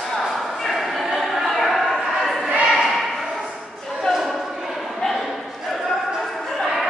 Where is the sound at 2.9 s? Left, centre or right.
Centre.